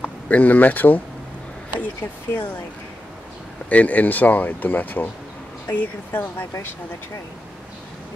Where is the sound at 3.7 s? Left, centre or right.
Left.